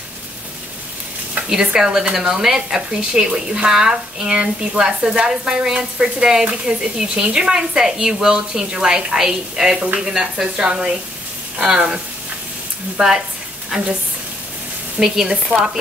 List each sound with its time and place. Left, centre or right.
1.5 s speech: centre
13.7 s speech: centre
15.0 s speech: centre